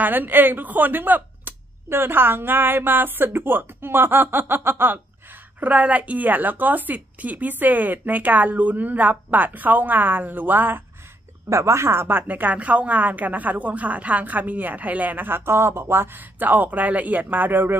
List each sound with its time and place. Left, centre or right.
0.0 s speech: right
5.6 s speech: right
11.4 s speech: right